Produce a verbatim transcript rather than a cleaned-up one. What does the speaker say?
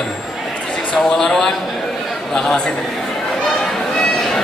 Чечек sovg'alari bor. Xudo xohlasa.